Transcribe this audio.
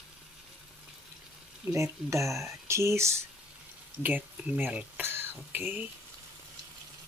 Let the cheese get melt, okay?